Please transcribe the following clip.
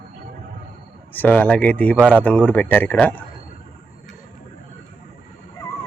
So అలాగే దీపారాధన కూడా పెట్టారు ఇక్కడ.